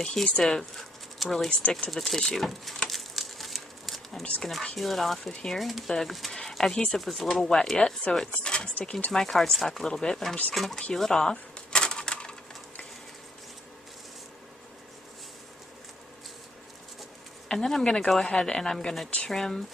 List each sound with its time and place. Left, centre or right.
0.0 s speech: centre
2.9 s crumpling: centre
4.4 s speech: centre; by 8.9 s left
9.1 s speech: centre
10.8 s a sound: centre
17.5 s speech: centre